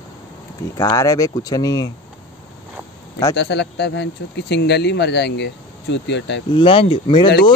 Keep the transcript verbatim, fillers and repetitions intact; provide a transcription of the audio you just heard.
बेकार है बे, कुछ नहीं है। एक तो ऐसा लगता है बहन चोद कि सिंगल ही मर जाएंगे चूतिया टाइप। लंड मेरा दोस्त।